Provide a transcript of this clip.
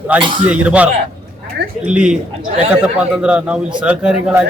ರಾಜಕೀಯ ಇರಬಾರ್ದು ಇಲ್ಲಿ. ಯಾಕಂತಪ್ಪ ಅಂತಂದ್ರೆ ನಾವು ಇಲ್ಲಿ ಸಹಕಾರಿಗಳಾಗಿ.